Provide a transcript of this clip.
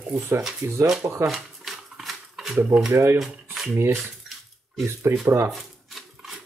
Вкуса и запаха добавляю смесь из приправ.